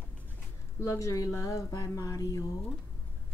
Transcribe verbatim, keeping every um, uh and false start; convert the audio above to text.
Luxury Love by Mario.